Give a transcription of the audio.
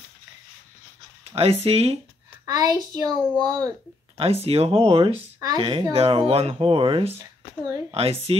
I see. I see a one. I see a horse. Okay, there are one horse. Horse. I see.